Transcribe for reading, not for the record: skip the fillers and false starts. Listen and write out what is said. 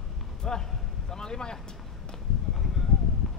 Wah, sama 5 ya.